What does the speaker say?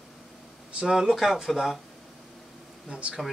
So look out for that. That's coming.